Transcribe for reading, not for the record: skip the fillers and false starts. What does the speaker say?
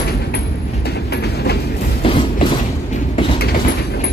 (no speech)